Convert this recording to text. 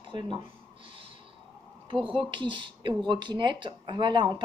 Prenant. Pour Rocky ou Roquinette, voilà, on